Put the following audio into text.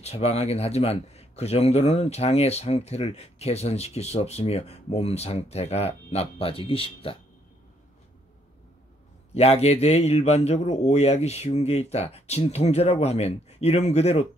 처방하긴 하지만 그 정도로는 장의 상태를 개선시킬 수 없으며 몸 상태가 나빠지기 쉽다. 약에 대해 일반적으로 오해하기 쉬운 게 있다. 진통제라고 하면 이름 그대로